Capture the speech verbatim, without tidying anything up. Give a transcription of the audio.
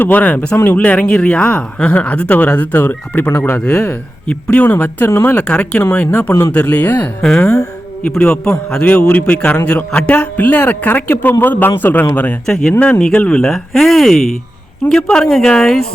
போறேன், பேசாம நீ உள்ள இறங்கிடுறியா? ஆஹா, அது தவறு, அது தவறு, அப்படி பண்ணக்கூடாது. இப்படி ஒன்று வச்சிடணுமா இல்லை கரைக்கணுமா, என்ன பண்ணுன்னு தெரியலையே. ஆ? இப்படி வைப்போம், அதுவே ஊறி போய் கரைஞ்சிரும். அட்டா, பிள்ளையார கரைக்க போகும்போது பாங்க சொல்றாங்க பாருங்க. ச்சே, என்ன நிகழ்வுல. ஏய், இங்க பாருங்க காய்ஸ்.